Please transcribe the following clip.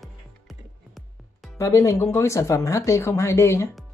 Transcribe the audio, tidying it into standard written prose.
Và bên mình cũng có cái sản phẩm HT02D nhé.